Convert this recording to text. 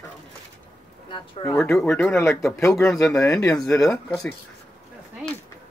Natural. We're doing it like the Pilgrims and the Indians did, huh? Casi. The same.